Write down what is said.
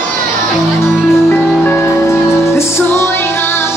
สวยงาม